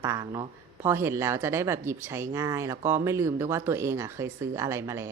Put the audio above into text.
างๆเนาะพอเห็นแล้วจะได้แบบหยิบใช้ง่าย แล้วก็ไม่ลืมด้วยว่าตัวเองอ่ะเคยซื้ออะไรมาแล้ว